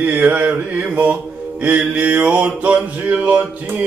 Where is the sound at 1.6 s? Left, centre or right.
Centre.